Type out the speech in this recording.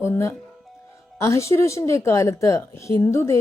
1. അഹശ്വേരോശിന്റെ കാലത്ത് ഹിന്ദു.